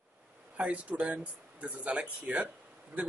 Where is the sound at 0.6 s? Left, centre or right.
Right.